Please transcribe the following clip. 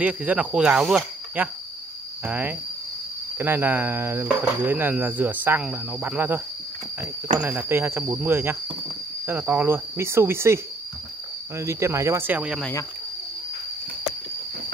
Thì rất là khô ráo luôn nhá. Đấy. Cái này là phần dưới là rửa xăng là nó bắn vào thôi. Đấy, cái con này là T240 nhá. Rất là to luôn. Mitsubishi. Đi test máy cho bác xem em này nhá.